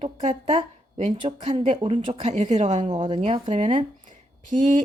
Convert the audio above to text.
똑같다. 왼쪽 칸 대 오른쪽 칸 이렇게 들어가는 거거든요. 그러면은 B.